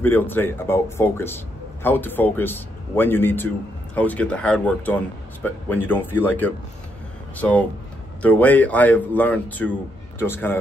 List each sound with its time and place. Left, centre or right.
0.0 s a man's voice: centre